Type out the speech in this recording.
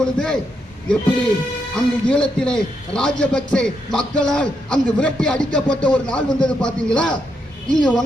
பொழுது எப்படி அங்கு ஈழத்திலே ராஜபக்சே மக்களால் அங்கு விரட்டி அடிக்கப்பட்ட ஒரு நாள் வந்தது பாத்தீங்களா? இங்கு.